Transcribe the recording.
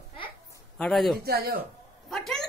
हटा जो।